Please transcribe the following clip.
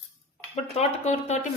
ఇప్పుడు తోటకూరతోటి.